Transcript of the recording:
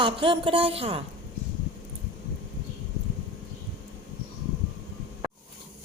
เพิ่มก็ได้ค่ะ